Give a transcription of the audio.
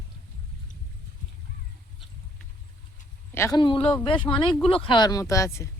এখন মূলো বেশ অনেকগুলো খাওয়ার মতো আছে।